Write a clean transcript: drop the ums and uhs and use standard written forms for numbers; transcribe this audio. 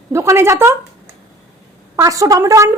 দোকানে যা তো, 500 টমেটো আনবি।